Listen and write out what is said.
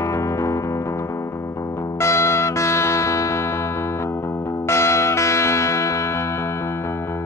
(no speech)